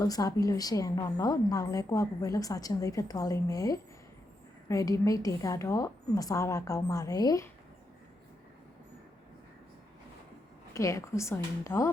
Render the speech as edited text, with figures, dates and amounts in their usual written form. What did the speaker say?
လုပ်စားပြီးလို့ရှိရင်တော့နော်နောက်လဲကိုယ့်အကူပဲလုပ်စားခြင်းစိတ်ဖြစ်သွားလိမ့်မယ်။ Ready made တွေကတော့မစားတာကောင်းပါတယ်။ကဲအခုဆိုရင်တော့